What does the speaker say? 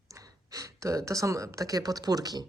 To są takie podpórki.